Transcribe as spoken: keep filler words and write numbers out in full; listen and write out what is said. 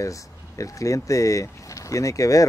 El cliente tiene que ver.